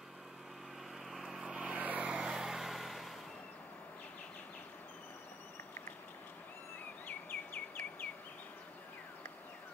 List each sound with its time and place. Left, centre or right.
1.1 s vehicle: centre
1.7 s vehicle: right; by 3.1 s centre
7.1 s bird: left